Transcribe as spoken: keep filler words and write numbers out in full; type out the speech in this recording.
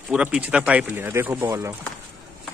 पूरा पीछे तक पाइप लिया, देखो बॉल।